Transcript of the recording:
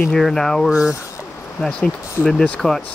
Been here an hour, and I think Linda's caught